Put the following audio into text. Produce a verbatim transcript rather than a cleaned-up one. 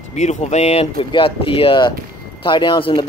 It's a beautiful van. We've got the uh, tie downs in the